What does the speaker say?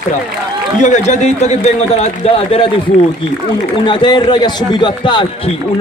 Io vi ho già detto che vengo dalla terra dei fuochi, una terra che ha subito attacchi,